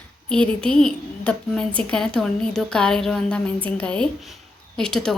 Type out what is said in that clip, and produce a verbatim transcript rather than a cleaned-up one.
ಈ ರೀತಿ ದಪ್ಪ ಮೆಣಸಿನ್ಕಾಯಿನ ತೊಗೊಂಡು, ಇದು ಖಾರ ಇರುವಂಥ ಮೆಣಸಿನ್ಕಾಯಿ ಇಷ್ಟು ತೊಗೊಂಡು.